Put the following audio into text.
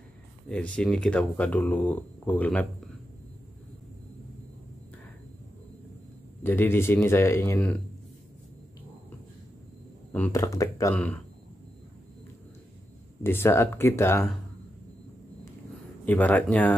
Ya, di sini kita buka dulu Google Map. Jadi di sini saya ingin mempraktekkan di saat kita ibaratnya.